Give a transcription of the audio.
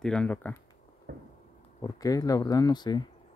Tirando acá. ¿Por qué? La verdad no sé.